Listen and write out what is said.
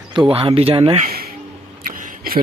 तो वहाँ भी जाना है। फिर।